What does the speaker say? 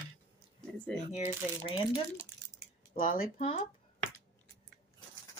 Is it? And here's a random lollipop.